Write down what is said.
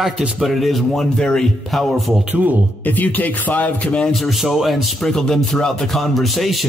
Practice, but it is one very powerful tool. If you take 5 commands or so and sprinkle them throughout the conversation,